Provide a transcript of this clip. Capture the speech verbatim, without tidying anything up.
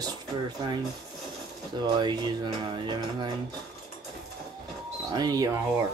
For things. So I always using uh, different things. I need to get my horse.